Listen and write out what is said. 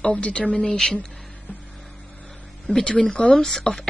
Of determination between columns of.